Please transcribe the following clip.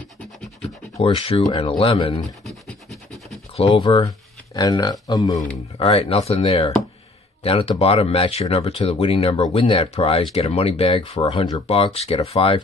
Horseshoe and a lemon. Clover and a moon. All right, nothing there. Down at the bottom, match your number to the winning number. Win that prize. Get a money bag for $100. Get a 5